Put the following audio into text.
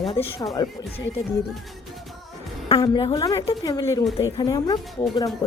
আমাদের সবার পরিচয়টা দিয়ে দিই। আমরা হলাম একটা ফ্যামিলির মতো, এখানে আমরা প্রোগ্রাম।